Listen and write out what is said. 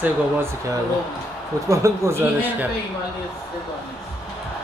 سگا بازی کرده، فوتبال گزارش کرد. این حرفه ای مال سگا نیست.